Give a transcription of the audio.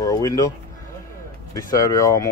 Our window. This side we almost.